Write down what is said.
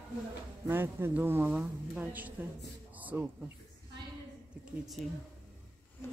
Навіть не думала. Бачите, супер. Такі ці.